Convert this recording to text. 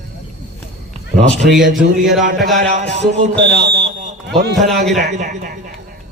ರಾಷ್ಟ್ರೀಯ ಜೂನಿಯರ್ ಆಟಗಾರ ಸುಮುಖನ ಬಂಧನಾಗಿದೆ.